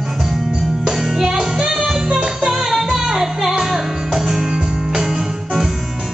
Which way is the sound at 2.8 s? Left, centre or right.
Centre.